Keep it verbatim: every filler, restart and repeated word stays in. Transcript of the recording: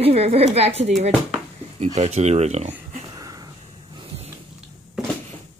We can revert back to the original. Back to the original.